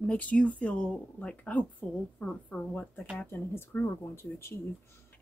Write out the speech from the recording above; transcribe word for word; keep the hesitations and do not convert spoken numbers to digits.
Makes you feel like hopeful for, for what the captain and his crew are going to achieve.